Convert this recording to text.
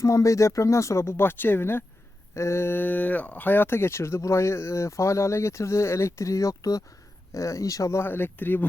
Osman Bey depremden sonra bu bahçe evini hayata geçirdi. Burayı faal hale getirdi. Elektriği yoktu. İnşallah elektriği bu.